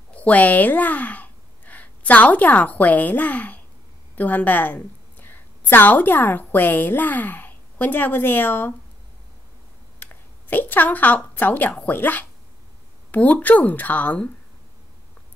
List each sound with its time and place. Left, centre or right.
0.1 s a woman's voice: left
10.5 s speech: left